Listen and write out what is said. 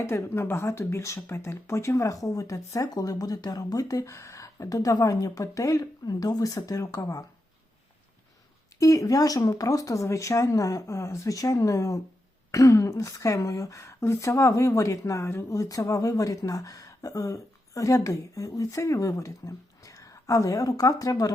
Набагато більше петель. Потім враховуйте це, коли будете робити додавання петель до висоти рукава. І в'яжемо просто звичайною схемою: лицьова виворітна, лицьова виворітна, ряди, лицеві виворітні. Але рукав треба.